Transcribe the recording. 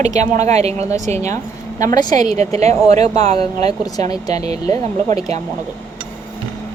പഠിക്കാൻ പോണ കാര്യങ്ങളെന്ന് വെച്ച് കഴിഞ്ഞാൽ നമ്മുടെ ശരീരത്തിലെ ഓരോ ഭാഗങ്ങളെക്കുറിച്ചാണ് ഇറ്റാലിയനിൽ നമ്മൾ പഠിക്കാൻ പോണത്.